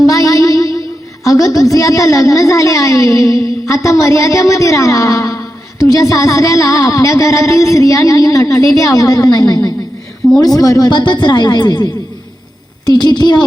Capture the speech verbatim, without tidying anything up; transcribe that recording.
By, अगं तुझे आता लग्न झाले आहे, आता मर्यादेमध्ये राहा. तुझ्या सासऱ्याला आपल्या घरातील स्त्रियांनी नटलेले आवडत नाही, मूळ स्वरूपातच राहायचे. तिची ती.